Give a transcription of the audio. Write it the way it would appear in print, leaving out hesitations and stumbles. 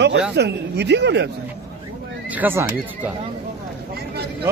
Sen videoga olyapsan. Chiqasan YouTube'da.